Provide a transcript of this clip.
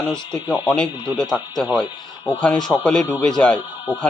মানুষ থেকে অনেক দূরে থাকতে হয়। ওখানে সকলে ডুবে যায়। ওখানে।